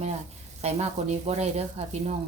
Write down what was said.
ไม่ได้ ใส่มากกว่านี้บ่ได้เด้อค่ะพี่น้อง